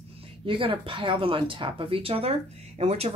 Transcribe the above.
You're going to pile them on top of each other, and whichever